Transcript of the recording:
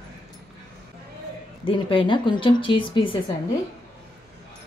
దీనిపైన కొంచెం cheese pieces అండి.